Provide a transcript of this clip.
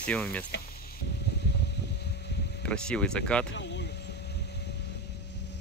Красивое место. Красивый закат.